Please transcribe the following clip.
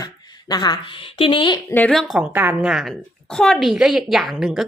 นะคะ ทีนี้ในเรื่องของการงานข้อดีก็อย่างหนึ่งก็